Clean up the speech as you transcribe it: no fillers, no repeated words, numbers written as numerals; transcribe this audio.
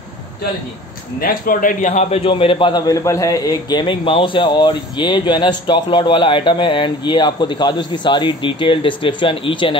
चलिए जी, next product यहाँ पे जो मेरे पास अवेलेबल है एक गेमिंग माउस है और ये जो है ना स्टॉक लॉट वाला आइटम है। एंड ये आपको दिखा दूँ इसकी सारी detail, description, each and.